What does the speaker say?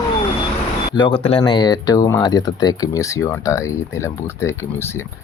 ലോകത്തിലെ തന്നെ ഏറ്റവും ആദ്യത്തെ തേക്ക് മ്യൂസിയം ഉണ്ടായി ഈ നിലമ്പൂർ തേക്ക് മ്യൂസിയം.